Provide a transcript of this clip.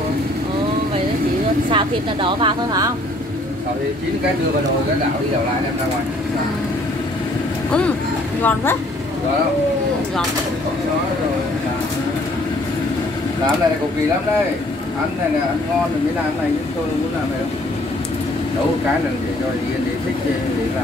Ồ, vậy nó chỉ xào thịt là đổ vào thôi hả? Xào thì chín cái đưa vào nồi, cái đảo đi đảo lại đem ra ngoài. Ừ, ngon thế. Ngon không? Ngon. Làm này là cầu kỳ lắm đấy. Ăn này là ăn ngon rồi mới làm này, chứ tôi không muốn làm này đâu. Nấu một cái là để cho yên để thích để làm.